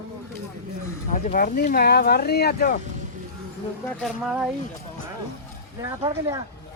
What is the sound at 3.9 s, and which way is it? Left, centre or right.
Speech, centre.